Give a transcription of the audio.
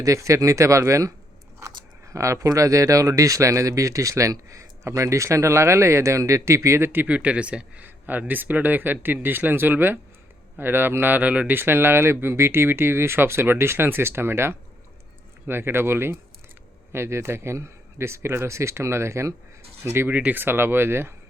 দেখছে নিতে পারবেন। আর ফুলটা যে এটা হলো ডিশ লাইন, এই যে 20 ডিশ লাইন, আপনার ডিশ লাইনটা লাগাইলে এই দেখেন টিপি, এই যে টিপি উঠে রয়েছে। আর ডিসপ্লেটা ডিশ লাইন চলবে। আর এটা আপনার হলো ডিশ লাইন লাগালে বিটি বিটি সব চলবে, dish line system এটা। আপনাকে এটা বলি, এই যে দেখেন ডিসপ্লেটার সিস্টেমটা দেখেন, ডিভিডি ডিস্ক চালাবো এই যে।